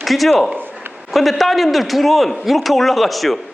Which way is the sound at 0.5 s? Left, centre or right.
Right.